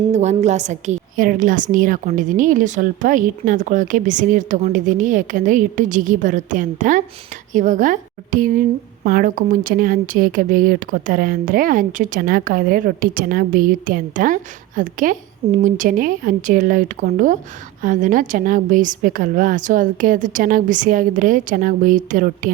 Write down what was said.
ಒಂದು ಗ್ಲಾಸ್ ಅಕ್ಕಿ 2 ಗ್ಲಾಸ್ ನೀರು ಹಾಕ್ಕೊಂಡಿದ್ದೀನಿ. ಇಲ್ಲಿ ಸ್ವಲ್ಪ ಹಿಟ್ಟು ನಾದ್ಕೊಳ್ಳೋಕ್ಕೆ ಬಿಸಿ ನೀರು ತೊಗೊಂಡಿದ್ದೀನಿ, ಯಾಕೆಂದರೆ ಹಿಟ್ಟು ಜಿಗಿ ಬರುತ್ತೆ ಅಂತ. ಇವಾಗ ರೊಟ್ಟಿ ಮಾಡೋಕ್ಕೂ ಮುಂಚೆನೇ ಹಂಚು ಏಕೆ ಬೇಗ ಇಟ್ಕೋತಾರೆ ಅಂದರೆ, ಹಂಚು ಚೆನ್ನಾಗಿ ಕಾದರೆ ರೊಟ್ಟಿ ಚೆನ್ನಾಗಿ ಬೇಯುತ್ತೆ ಅಂತ. ಅದಕ್ಕೆ ಮುಂಚೆನೇ ಹಂಚು ಎಲ್ಲ ಇಟ್ಕೊಂಡು ಅದನ್ನು ಚೆನ್ನಾಗಿ ಬೇಯಿಸ್ಬೇಕಲ್ವ. ಸೊ ಅದಕ್ಕೆ ಅದು ಚೆನ್ನಾಗಿ ಬಿಸಿಯಾಗಿದ್ದರೆ ಚೆನ್ನಾಗಿ ಬೇಯುತ್ತೆ ರೊಟ್ಟಿ.